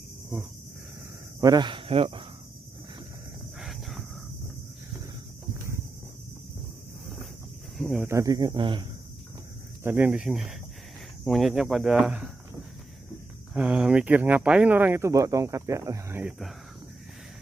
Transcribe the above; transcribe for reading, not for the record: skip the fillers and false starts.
Udah, ayo. Ya, tadi yang di sini monyetnya pada mikir ngapain orang itu bawa tongkat ya. Nah, gitu.